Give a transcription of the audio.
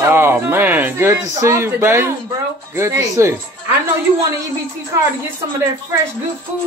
Oh man, good to see you, baby. Dome, bro. Good to see you. I know you want an EBT card to get some of that fresh, good food.